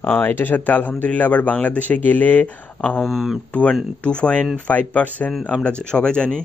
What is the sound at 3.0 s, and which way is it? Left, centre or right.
Speech, centre.